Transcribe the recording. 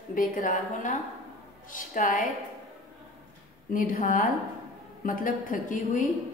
बेकरार होना, शिकायत, निढाल मतलब थकी हुई।